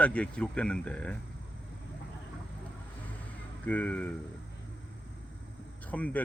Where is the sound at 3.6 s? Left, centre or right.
Centre.